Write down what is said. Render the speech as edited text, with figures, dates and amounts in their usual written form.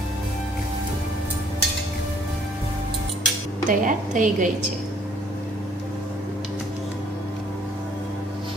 તૈયાર થઈ ગઈ છે.